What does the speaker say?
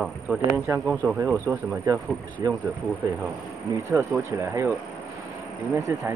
昨天乡公所回我说什么叫使用者付费哈？女厕锁起来，还有里面是残。